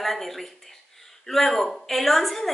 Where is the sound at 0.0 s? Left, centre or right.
Centre.